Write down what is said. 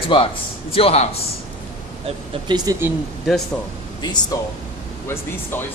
Xbox. It's your house. I placed it in the store. The store? Where's the store?